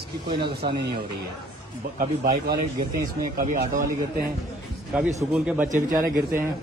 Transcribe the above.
इसकी कोई नजरसानी नहीं हो रही है। कभी बाइक वाले गिरते हैं इसमें, कभी ऑटो वाले गिरते हैं, कभी स्कूल के बच्चे बेचारे गिरते हैं।